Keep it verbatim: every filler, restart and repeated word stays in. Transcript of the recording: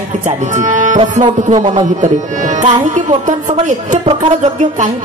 ଚାଲିଛି? ପ୍ରଶ୍ନ ଉଠୁଥିବ ମନ ଭିତରେ, କାହିଁକି ବର୍ତ୍ତମାନ ସମୟରେ ଏତେ ପ୍ରକାର ଯଜ୍ଞ କାହିଁକି?